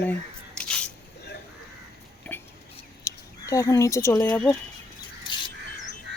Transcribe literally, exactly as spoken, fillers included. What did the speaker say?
তো এখন নিচে চলে যাব।